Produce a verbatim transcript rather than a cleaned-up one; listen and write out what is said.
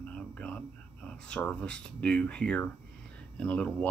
I've got a service to do here in a little while.